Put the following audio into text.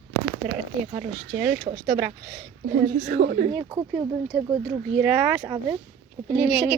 Dobra, jaka rozdzielczość. Dobra. Nie kupiłbym tego drugi raz, a wy? Kupilibyście Nie, nie.